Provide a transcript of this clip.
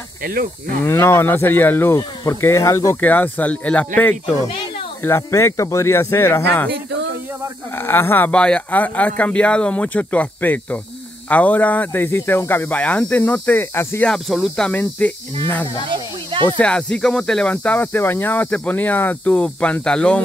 El look, no. No, no sería el look, porque es algo que hace el aspecto. El aspecto podría ser, ajá. Ajá, vaya, has cambiado mucho tu aspecto. Ahora te hiciste un cambio. Vaya, antes no te hacías absolutamente nada. O sea, así como te levantabas, te bañabas, te ponías tu pantalón.